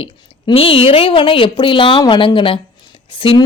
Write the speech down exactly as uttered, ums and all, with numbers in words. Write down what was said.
நீ இறைவனை எப்படிலாம் வணங்குன? சின்ன.